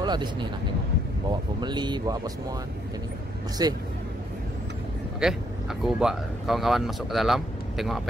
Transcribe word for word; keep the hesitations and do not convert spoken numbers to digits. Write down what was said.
Lah di sini nah, tengok. Bawa family, bawa apa semua. Macam ni. Bersih. Okey, aku bawa kawan-kawan masuk ke dalam, tengok apa.